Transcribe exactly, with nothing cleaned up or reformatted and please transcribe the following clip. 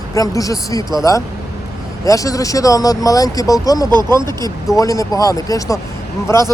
Прям дуже світло, да? Я щось розчитував на маленький балкон, але балкон такий доволі непоганий. Звісно, в рази.